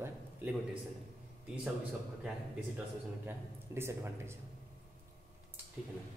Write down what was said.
है, लिमिटेशन है। तो ये सब इसका क्या है, डीसी ट्रांसमिशन क्या है, डिसएडवांटेज है, ठीक है ना।